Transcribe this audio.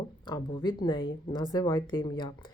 або від неї. Називайте ім'я.